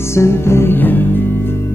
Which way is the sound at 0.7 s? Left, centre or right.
Left.